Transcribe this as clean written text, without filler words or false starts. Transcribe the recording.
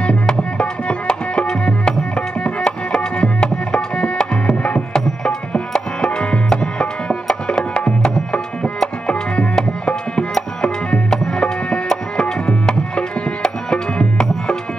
(no speech)